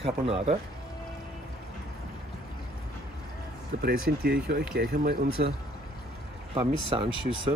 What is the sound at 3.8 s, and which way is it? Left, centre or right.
Speech, right.